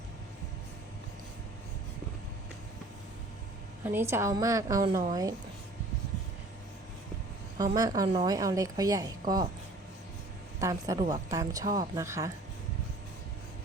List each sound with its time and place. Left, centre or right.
3.8 s a woman's voice: centre
7.6 s a woman's voice: centre
10.6 s a woman's voice: centre